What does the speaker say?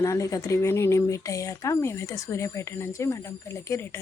ఇక త్రివేణిని మీట్ అయ్యాక మేమైతే సూర్యాపేట నుంచి మఠంపల్లికి రిటర్న్.